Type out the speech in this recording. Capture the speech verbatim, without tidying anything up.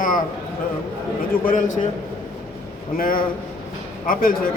રજૂ કરેલ છે અને આપેલ છે.